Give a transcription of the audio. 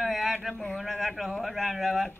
ඔයාට මූණකට හොදන්නවත්.